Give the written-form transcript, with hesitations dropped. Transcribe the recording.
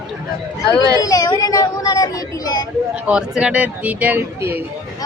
അത് കുറച്ച് കട എത്തിയിട്ടാ കിട്ടിയത്.